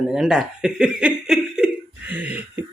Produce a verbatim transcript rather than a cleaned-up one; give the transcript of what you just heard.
കണ്ട.